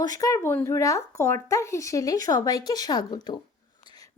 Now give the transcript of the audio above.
নমস্কার বন্ধুরা, কর্তার হেসেলে সবাইকে স্বাগত।